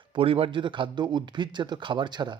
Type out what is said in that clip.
পরিমার্জিত খাদ্য উদ্ভিদজাত খাবার ছাড়া।